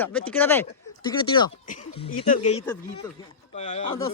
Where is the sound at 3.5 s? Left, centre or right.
Left.